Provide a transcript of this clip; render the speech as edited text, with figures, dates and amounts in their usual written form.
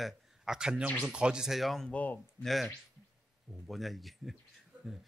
악한 영, 무슨 거짓의 영, 뭐, 네, 뭐냐 이게.